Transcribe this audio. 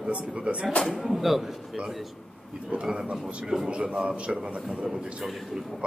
Deski do deski. Dobrze się czuję Tak? fizycznie. I bo trener nam właśnie mówił, że na przerwę na kadrę będzie chciał niektórych chłopaków.